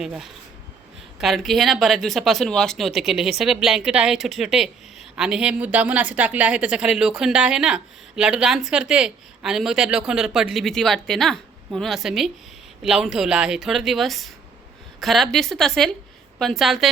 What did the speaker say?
बघा, कारण की हे ना बऱ्याच दिवसापासून वॉश नव्हते केले. हे सगळे ब्लँकेट आहे छोटे छोटे आणि हे मुद्दामून असे टाकले आहे. त्याच्या खाली लोखंड आहे ना, लाडू डान्स करते आणि मग त्या लोखंडावर पडली, भीती वाटते ना, म्हणून असं मी लावून ठेवलं आहे. थोडे दिवस खराब दिसत असेल पण चालतंय.